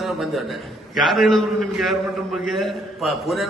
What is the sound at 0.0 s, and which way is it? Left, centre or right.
A man's voice, centre.